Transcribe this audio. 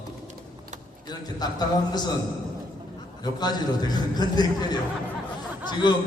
이렇게 딱딱한 것은 여기까지로 제가 끝낼게요. 지금.